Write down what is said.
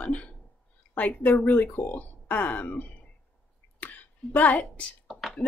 Like, they're really cool. But